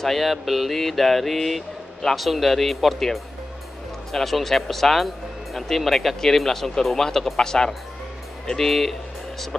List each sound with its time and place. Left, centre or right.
0.0 s speech: centre